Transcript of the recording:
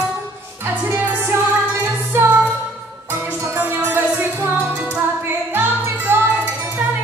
Я теряю все лицо. Помнишь, по камням босиком, ты папе нам.